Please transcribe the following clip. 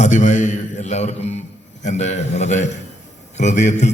ആദ്യമായി എല്ലാവർക്കും എന്റെ വളരെ ഹൃദയത്തിൽ.